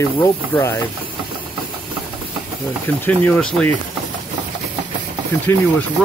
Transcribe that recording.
Rope drive. Continuous